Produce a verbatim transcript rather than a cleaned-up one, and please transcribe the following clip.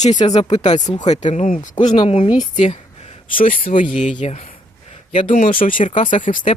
Хочеться запитати, слухайте, ну в кожному місті щось своє є. Я думаю, що в Черкасах і в Степах.